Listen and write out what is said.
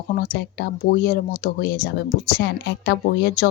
হচ্ছে একটা বইয়ের মতো হয়ে যাবে, বুঝছেন? একটা বইয়ের।